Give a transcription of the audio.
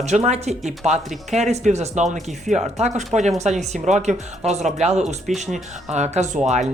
Джонаті і Патрік Керрі, співзасновники Fear, також протягом останніх 7 років розробляли успішні казуальні.